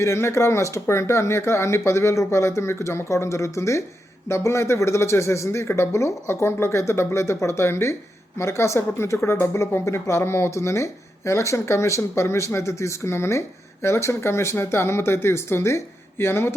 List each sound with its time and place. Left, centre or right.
0.0 s a woman's voice: left